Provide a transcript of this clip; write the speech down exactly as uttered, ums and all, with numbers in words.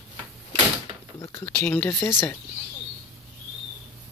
Look who came to visit.